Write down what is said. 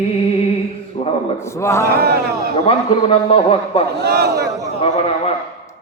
সুবহানাল্লাহ। সুবহানাল্লাহ। জবান খুলবেন, আল্লাহু আকবার। বাবারা আমার।